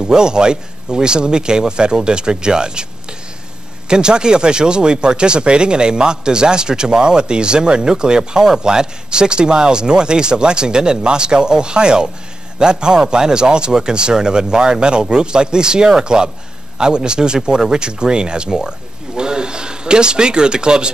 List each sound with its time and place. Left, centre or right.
0.0 s speech: right
3.9 s speech: right